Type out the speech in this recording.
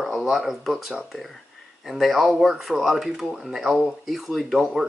A lot of books out there, and they all work for a lot of people, and they all equally don't work.